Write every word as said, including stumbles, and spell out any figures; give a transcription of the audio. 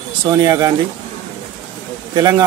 Sonia Gandhi Telangana.